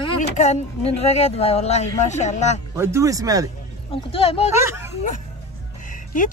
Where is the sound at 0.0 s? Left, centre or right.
Centre.